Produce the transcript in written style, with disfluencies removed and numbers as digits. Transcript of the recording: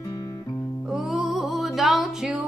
Ooh, don't you